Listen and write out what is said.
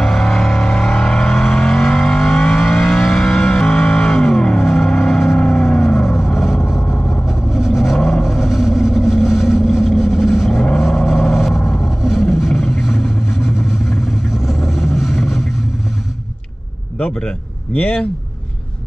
Dobre, nie?